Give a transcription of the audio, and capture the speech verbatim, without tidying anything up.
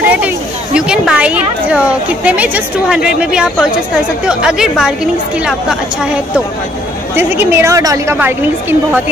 तो you can buy it कितने में, just two hundred में भी आप परचेस कर सकते हो अगर बार्गेनिंग स्किल आपका अच्छा है तो। जैसे कि मेरा और डॉली का बार्गेनिंग स्किल बहुत ही।